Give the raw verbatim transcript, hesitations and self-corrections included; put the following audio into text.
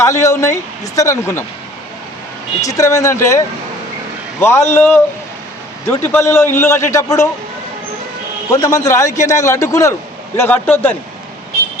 ఖాళీగా ఉన్నాయి, ఇస్తారు అనుకున్నాం. విచిత్రం ఏంటంటే వాళ్ళు దివిటిపల్లిలో ఇల్లు కట్టేటప్పుడు కొంతమంది రాజకీయ నాయకులు అడ్డుకున్నారు, ఇక్కడ కట్టొద్దని.